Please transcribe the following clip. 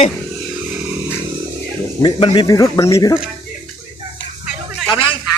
มันมีพิรุษมันมีพิรุษ กำลัง